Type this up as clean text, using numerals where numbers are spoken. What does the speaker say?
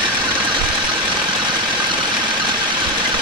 (no speech)